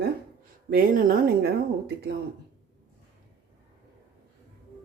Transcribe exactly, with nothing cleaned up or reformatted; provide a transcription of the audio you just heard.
வேணும்னா நீங்கள் ஊற்றிக்கலாம்.